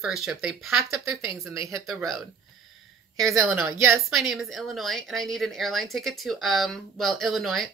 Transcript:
First trip. They packed up their things and they hit the road. Here's Illinois. Yes, my name is Illinois, and I need an airline ticket to, well, Illinois.